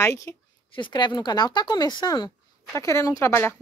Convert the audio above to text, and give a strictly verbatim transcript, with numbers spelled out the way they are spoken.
Like, se inscreve no canal. Tá começando? Tá querendo um trabalhar